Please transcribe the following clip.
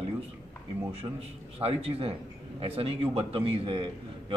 Values, emotions, सारी चीज़ें हैं। ऐसा नहीं कि वो बदतमीज़ है या।